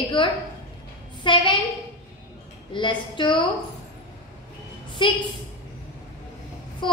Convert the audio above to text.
Good. 7 less 2, 6, 4.